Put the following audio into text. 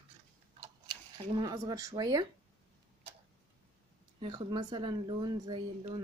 حجمها أصغر شوية. هاخد مثلا لون زي اللون.